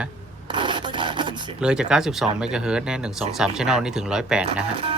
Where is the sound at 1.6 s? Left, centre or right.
Centre.